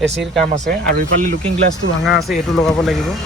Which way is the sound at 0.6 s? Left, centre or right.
Right.